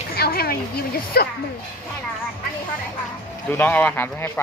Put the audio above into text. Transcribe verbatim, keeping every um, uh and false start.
เอาให้มันดีๆมันจะสกมือ ดูน้องเอาอาหารไปให้ปลา